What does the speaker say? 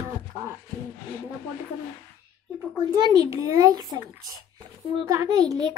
இதில் போட்டுக்கிறேன். இப்போ கொஞ்சம் ரிலாக்ஸ் ஆயிடுச்சு. உங்களுக்காக இதுலேயே.